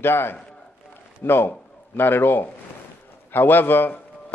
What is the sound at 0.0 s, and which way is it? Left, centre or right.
A man's voice, left.